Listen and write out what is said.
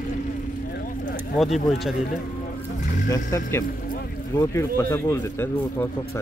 Vodiy bo'yicha deylik. Dastlabki zavod yurib qolsa bo'ldi-da, zavod hozir to'xtadi.